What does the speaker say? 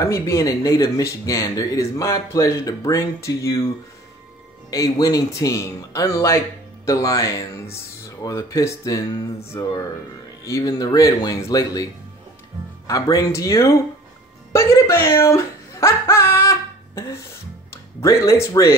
By me being a native Michigander, it is my pleasure to bring to you a winning team. Unlike the Lions or the Pistons or even the Red Wings lately, I bring to you, boogity bam, Great Lakes Red.